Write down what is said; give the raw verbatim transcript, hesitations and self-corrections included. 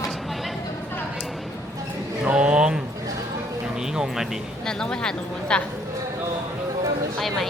งง อย่างนี้งงอะดิ นั่นต้องไปถ่ายตรงนู้นจ้ะ ไปไหม